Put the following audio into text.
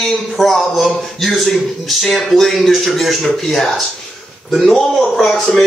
Problem using sampling distribution of p hats. The normal approximation.